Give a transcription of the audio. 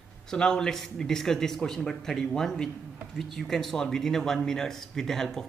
So now let's discuss this question number 31, which you can solve within a 1 minute with the help of